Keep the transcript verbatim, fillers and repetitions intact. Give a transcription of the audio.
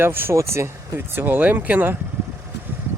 Я в шоці від цього Лемкіна.